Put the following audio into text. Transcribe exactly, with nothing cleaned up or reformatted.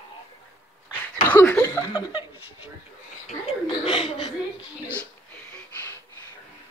I did not hit you.